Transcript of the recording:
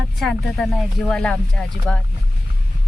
शांतता नाही जीवाला आमच्या, अजिबात नाही.